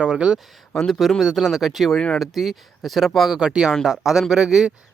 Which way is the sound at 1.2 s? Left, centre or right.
Centre.